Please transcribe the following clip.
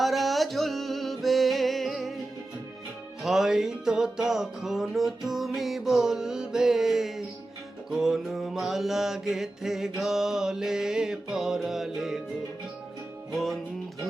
তারা জ্বলবে, হয়তো তখন তুমি বলবে, কোন মালা গেথে গলে পরালে গো বন্ধু।